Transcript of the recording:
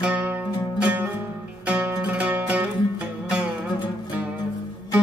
(no speech)